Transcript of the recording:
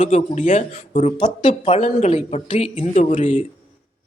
கொடுக்கக்கூடிய ஒரு 10 பலன்களை பற்றி இந்த ஒரு.